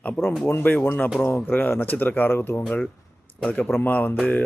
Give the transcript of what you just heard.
அப்புறம் one by one, அப்புறம் கிரக நட்சத்திர காரகத்துவங்கள், அதுக்கப்புறமா வந்து.